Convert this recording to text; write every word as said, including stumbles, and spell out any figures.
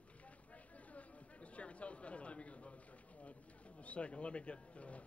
Mister Chairman, tell us about the timing of the vote, sir. Uh, just a second, let me get uh,